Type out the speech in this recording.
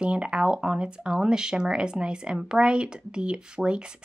Stand out on its own. The shimmer is nice and bright. The flakes